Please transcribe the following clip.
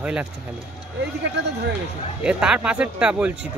ভয় লাগছে খালি। এই দিকেরটা তো ধরে গেছে। এ তার পাশেরটা বলছি তো।